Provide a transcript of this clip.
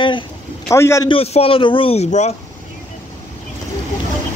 All you got to do is follow the rules, bro.